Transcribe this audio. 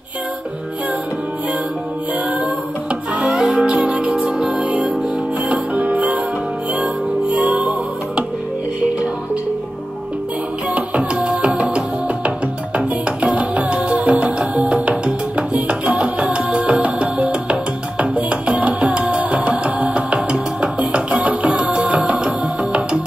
You, I cannot get to know you, you. If you don't think I love, think I love, think I love, think I love, think I love.